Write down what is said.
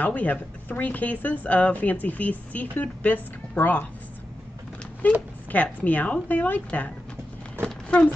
We have 3 cases of Fancy Feast seafood bisque broths. Thanks, Cat's Meow. They like that. From